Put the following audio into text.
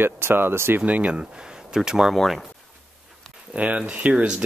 It this evening and through tomorrow morning. And here is